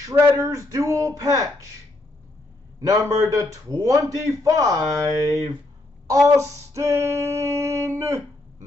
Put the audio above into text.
Shredders dual patch, number to 25, Auston.